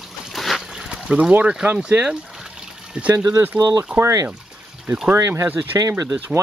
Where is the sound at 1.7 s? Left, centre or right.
Right.